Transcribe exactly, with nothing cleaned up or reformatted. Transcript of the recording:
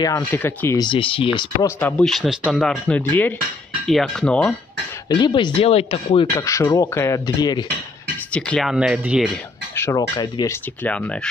Варианты какие здесь есть? Просто обычную стандартную дверь и окно. Либо сделать такую, как широкая дверь, стеклянная дверь. Широкая дверь стеклянная.